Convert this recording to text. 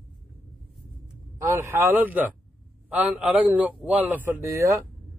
Aan xaaladda aan aragno, waa la fadhiyaa.